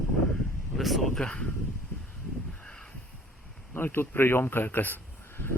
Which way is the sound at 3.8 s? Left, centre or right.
Left.